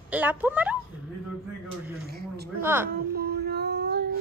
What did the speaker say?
લાફો મારો. હા.